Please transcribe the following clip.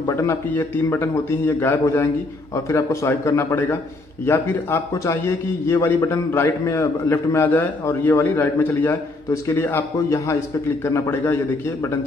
Button आपकी ये 3 button होती हैं ये गायब हो जाएंगी और फिर आपको स्वाइप करना पड़ेगा। या फिर आपको चाहिए कि ये वाली बटन राइट में लेफ्ट में आ जाए और ये वाली राइट में चली जाए, तो इसके लिए आपको यहाँ इस पर क्लिक करना पड़ेगा। ये देखिए बटन।